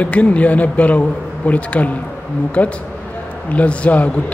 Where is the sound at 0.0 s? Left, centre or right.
Left.